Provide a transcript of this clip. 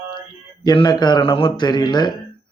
என்ன காரணமோ தெரியல.